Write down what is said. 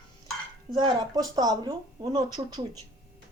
Зараз поставлю, воно чуть-чуть.